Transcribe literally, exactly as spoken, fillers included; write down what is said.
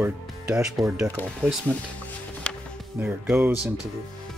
Dashboard decal placement. There it goes into the